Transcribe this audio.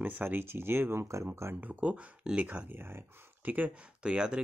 में सारी चीज़ें एवं कर्मकांडों को लिखा गया है। ठीक है, तो याद।